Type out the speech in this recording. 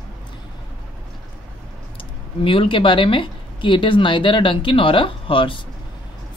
Mule के बारे में कि it is neither a donkey nor a horse.